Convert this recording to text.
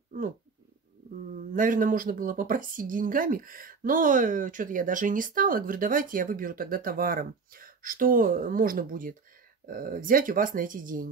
Ну, наверное, можно было попросить деньгами, но что-то я даже и не стала. Говорю, давайте я выберу тогда товаром, что можно будет взять у вас на эти деньги.